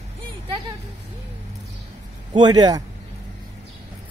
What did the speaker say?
কই রে?